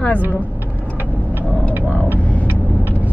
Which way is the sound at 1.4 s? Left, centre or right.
Left.